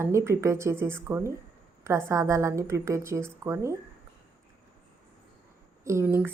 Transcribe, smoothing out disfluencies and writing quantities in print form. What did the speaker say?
అన్నీ ప్రిపేర్ చేసేసుకొని, ప్రసాదాలన్నీ ప్రిపేర్ చేసుకొని ఈవినింగ్.